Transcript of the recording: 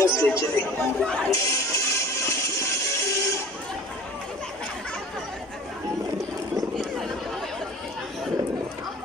Stage.